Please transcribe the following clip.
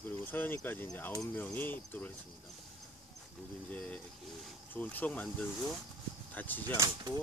그리고 서현이까지 이제 9명이 입도를 했습니다. 모두 이제 좋은 추억 만들고 다치지 않고.